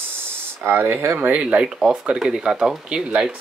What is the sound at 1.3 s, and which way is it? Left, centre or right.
Speech, right.